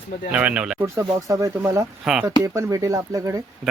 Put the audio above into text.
99ला. पुढचं बॉक्स हवं आहे तुम्हाला तर ते पण भेटेल आपल्याकडे.